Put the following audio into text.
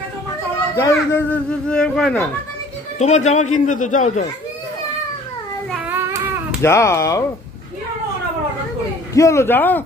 যাও যাও, যাও, যাও, যাও, না তোমার জামা কিনবে তো, যাও যাও যাও। কি হলো, যাও।